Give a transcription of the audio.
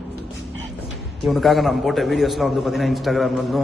இவனுக்காக நான் போட்ட வீடியோஸ்லாம் வந்து பார்த்தீங்கன்னா இன்ஸ்டாகிராம்ல இருந்தும்.